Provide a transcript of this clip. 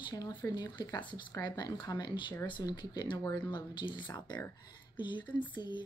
Channel. If you're new, click that subscribe button, comment, and share so we can keep getting the word and love of Jesus out there. As you can see,